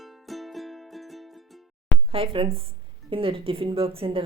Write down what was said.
hi friends, ഇന്നൊരു tiffin ബോക്സിന്റെ